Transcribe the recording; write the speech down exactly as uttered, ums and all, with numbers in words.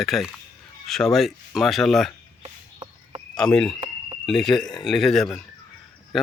দেখাই। সবাই মাশাআল্লাহ আমিন লিখে লিখে যাবেন।